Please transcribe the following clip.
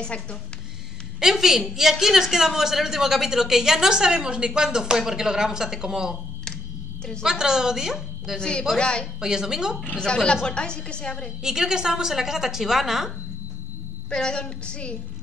Exacto. En fin, y aquí nos quedamos en el último capítulo, que ya no sabemos ni cuándo fue, porque lo grabamos hace como 3 4 días. Desde el jueves. Sí, por ahí. Hoy es domingo, desde el Se abre la jueves. puerta. Ay, sí que se abre. Y creo que estábamos en la casa Tachibana. Pero I don't... Sí.